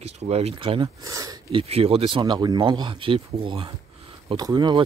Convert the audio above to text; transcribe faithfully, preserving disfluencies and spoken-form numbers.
Qui se trouve à Villegrelle, et puis redescendre la rue de Mandre à pied pour retrouver ma voiture.